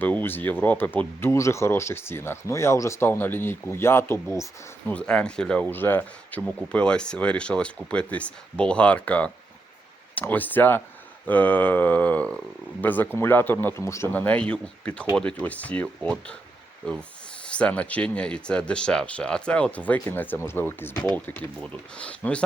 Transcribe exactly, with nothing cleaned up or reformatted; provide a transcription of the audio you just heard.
Б У з Європи по дуже хороших цінах. Ну, я вже став на лінійку, я то був, ну, з Енхеля вже чому купилась, вирішилась купитись болгарка. Ось ця е, безакумуляторна, тому що на неї підходить ось ці от е, все начиння, і це дешевше. А це от викинеться, можливо, якісь болтики будуть. Ну і